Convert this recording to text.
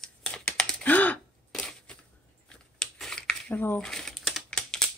A little.